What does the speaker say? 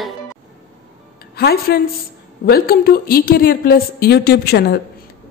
Hi friends, welcome to eCareer Plus YouTube channel.